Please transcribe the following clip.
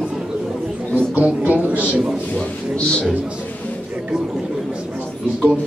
Nous comptons sur toi seul. Nous comptons.